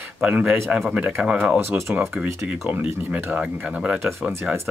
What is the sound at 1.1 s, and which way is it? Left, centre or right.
Speech, centre.